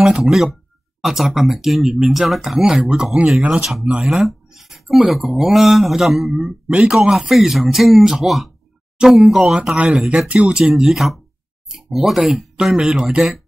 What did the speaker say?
咧同呢個阿習近平見完面之後咧，梗係會講嘢噶啦，循例啦。咁我就講啦，佢就美國啊非常清楚啊，中國啊帶嚟嘅挑戰以及我哋對未來嘅。